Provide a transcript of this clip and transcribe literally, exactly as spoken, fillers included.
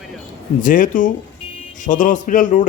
যেহেতু সদর hospital road.